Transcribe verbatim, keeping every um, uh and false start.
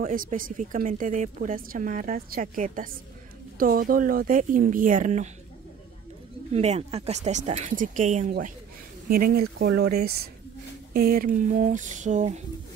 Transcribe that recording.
Específicamente de puras chamarras, chaquetas, todo lo de invierno. Vean, acá está esta D K N Y. Miren, el color es hermoso.